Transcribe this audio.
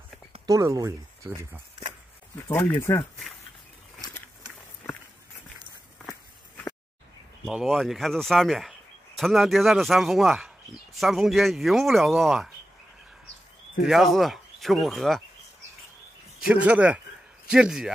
都能露营这个地方。找野菜。老罗，你看这上面层峦叠嶂的山峰啊，山峰间云雾缭绕啊，底下是秋浦河，清澈的见底。